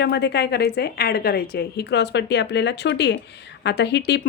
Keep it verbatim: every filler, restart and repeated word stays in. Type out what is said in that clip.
त्यामध्ये काय करायचं आहे, ॲड करायची आहे. ही क्रॉसपट्टी आपल्याला छोटी आहे. आता ही टीप.